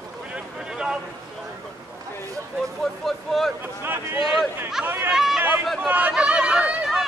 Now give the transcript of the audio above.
Voor, voor, voor, voor. Voor.